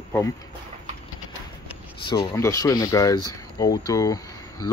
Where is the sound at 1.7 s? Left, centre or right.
Centre.